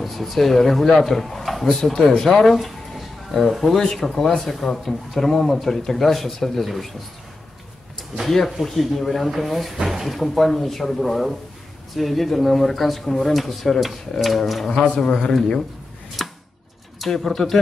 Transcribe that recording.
Це є регулятор висоти жару, поличка, колесико, термометр і так далі, все для зручності. Є похідні варіанти у нас від компанії Charbroil. Це є лідер на американському ринку серед газових грилів. Це є прототип.